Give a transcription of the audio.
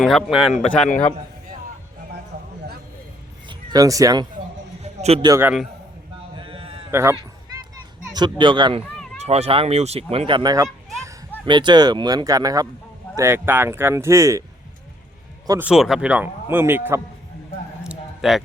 ครับงานประชันครับ เครื่องเสียง ชุดเดียวกัน นะครับ ชุดเดียวกันชอช้างมิวสิกเหมือนกันนะครับ เมเจอร์เหมือนกันนะครับ แตกต่างกันที่ คนสูตรครับพี่น้องมือ mix ครับ แตก